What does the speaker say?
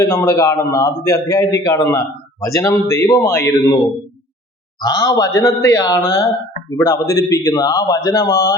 നമ്മൾ കാണുന്ന ആദ്യത്തെ അധ്യായത്തിൽ കാണുന്ന വചനം ദൈവമായിരുന്നു. ആ വചനത്തെയാണ് ഇവിടെ അവതരിപ്പിക്കുന്നത്. ആ വചനമായി.